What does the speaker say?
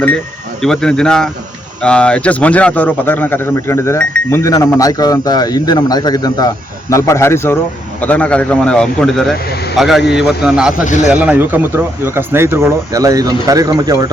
ಇವತ್ತಿನ ದಿನ ಎಚ್.ಎಸ್. ಮಂಜುನಾಥ್ ಅವರು ಪದಗ್ರಹಣ ಕಾರ್ಯಕ್ರಮ ಇಟ್ಕೊಂಡಿದ್ದಾರೆ. ಮುಂದಿನ ನಮ್ಮ ನಾಯಕರಾದಂಥ, ಹಿಂದೆ ನಮ್ಮ ನಾಯಕರಾಗಿದ್ದಂಥ ನಲ್ಪಾಡ್ ಹ್ಯಾರಿಸ್ ಅವರು ಪದಗ್ರಹಣ ಕಾರ್ಯಕ್ರಮವನ್ನು ಹಮ್ಮಿಕೊಂಡಿದ್ದಾರೆ. ಹಾಗಾಗಿ ಇವತ್ತು ನನ್ನ ಹಾಸನ ಜಿಲ್ಲೆ ಎಲ್ಲ ನನ್ನ ಯುವಕ ಮಿತ್ರರು, ಯುವಕ ಸ್ನೇಹಿತರುಗಳು ಎಲ್ಲ ಇದೊಂದು ಕಾರ್ಯಕ್ರಮಕ್ಕೆ ಹೊರಟ.